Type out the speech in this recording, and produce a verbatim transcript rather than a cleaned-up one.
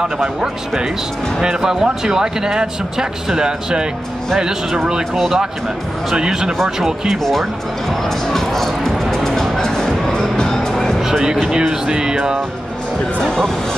To my workspace, and if I want to, I can add some text to that and say, hey, this is a really cool document. So using the virtual keyboard, so you can use the uh, oh,